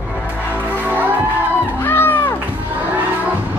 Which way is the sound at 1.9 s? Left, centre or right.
Left.